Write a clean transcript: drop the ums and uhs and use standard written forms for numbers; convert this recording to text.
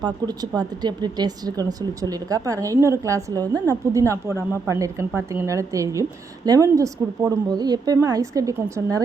குடிச்சு பார்த்துட்டு எப்படி டேஸ்ட் இருக்குன்னு சொல்லியிருக்கா. பாருங்கள், இன்னொரு கிளாஸில் வந்து நான் புதினா போடாமல் பண்ணியிருக்கேன்னு பார்த்தீங்கன்னாலே தெரியும். லெமன் ஜூஸ் போடும்போது எப்போயுமே ஐஸ் கட்டி கொஞ்சம் நிறைய.